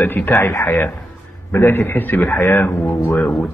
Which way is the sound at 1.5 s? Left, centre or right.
Left.